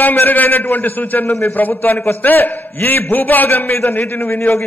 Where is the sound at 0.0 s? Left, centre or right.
Left.